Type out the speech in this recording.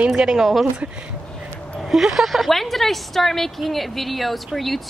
Getting old. When did I start making videos for YouTube?